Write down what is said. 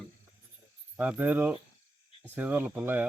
నా పేరు సీదర్ల పుల్లయ్య.